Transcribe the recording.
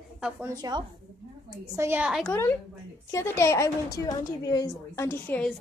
Elf on the Shelf. So yeah, I got him the other day. I went to Auntie Vera's.